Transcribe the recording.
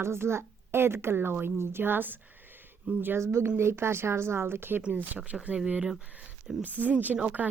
Şarjlı Edgar'la oynayacağız. Bugün de hiper şarj aldık. Hepinizi çok çok seviyorum. Sizin için o kadar.